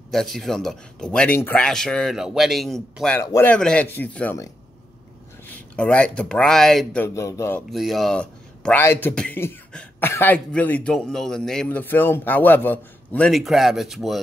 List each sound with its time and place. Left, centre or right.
0.1 s speech: centre
5.8 s speech: centre
7.7 s speech: centre